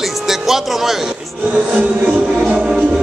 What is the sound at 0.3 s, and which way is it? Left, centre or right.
Speech, centre.